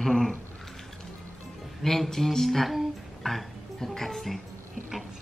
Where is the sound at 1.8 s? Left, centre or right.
Centre.